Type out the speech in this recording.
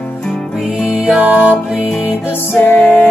We all bleed the same.